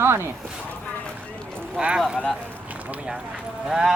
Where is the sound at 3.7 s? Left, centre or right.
Centre.